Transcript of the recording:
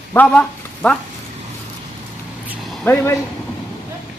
ബാ ബാ ബാ, വരി വരി.